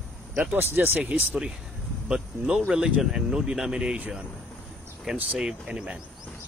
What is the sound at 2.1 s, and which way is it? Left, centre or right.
Speech, centre.